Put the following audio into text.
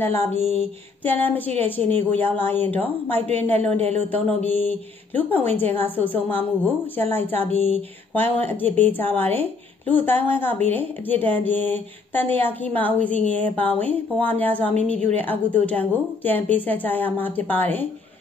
လာပြီး ပြန်လမ်းမရှိတဲ့အခြေအနေကိုရောက်လာရင်တော့ မိုက်တွင်နဲ့လွန်တယ်လို့သုံးနှုံပြီး လူပတ်ဝန်းကျင်ကဆိုဆုံးမမှုကိုရက်လိုက်ကြပြီး ဝိုင်းဝန်းအပြစ်ပေးကြပါတယ်။ လူအတိုင်းဝိုင်းကပေးတဲ့အပြစ်ဒဏ်ပြင် တန်တရားခီမအဝီစီငရဲပါဝင် ဘဝများစွာမိမိပြုတဲ့အကုသိုလ်တံကို ပြန်ပေးဆက်ကြရမှာဖြစ်ပါတယ်။